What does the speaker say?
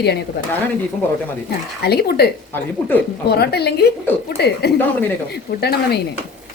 ബിരിയാണിയൊക്കെ പറ. ഞാനാണെങ്കിൽ ബീഫും പൊറോട്ടയും മതി. അല്ലെങ്കിൽ പുട്ട്. അല്ലെങ്കിൽ പുട്ട്. പൊറോട്ട അല്ലെങ്കിൽ പുട്ട്. പുട്ടാണ് നമ്മുടെ മെയിൻ ഐറ്റം. പുട്ടാണ് നമ്മുടെ മെയിൻ.